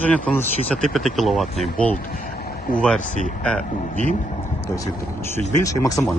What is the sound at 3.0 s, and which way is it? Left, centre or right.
Speech, left.